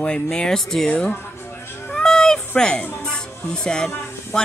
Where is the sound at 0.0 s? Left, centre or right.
Centre.